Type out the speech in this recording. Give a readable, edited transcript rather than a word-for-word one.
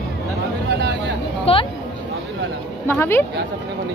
कौन? महावीर?